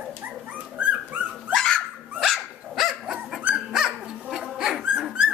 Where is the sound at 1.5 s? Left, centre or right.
Centre.